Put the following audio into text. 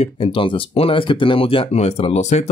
Entonces, una vez que tenemos ya nuestra loseta,